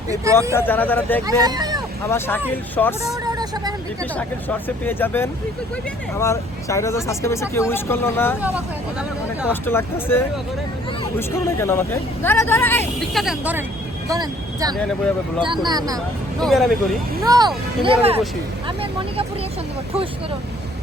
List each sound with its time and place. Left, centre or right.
0.5 s speech: centre
1.5 s a sound: centre
2.0 s speech: centre
3.2 s vehicle: centre
4.1 s speech: centre
8.4 s speech: centre
9.5 s speech: centre
14.8 s speech: centre
15.6 s speech: centre
16.4 s speech: centre
17.2 s speech: centre